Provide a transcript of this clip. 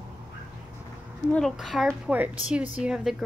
A little carport too, so you have the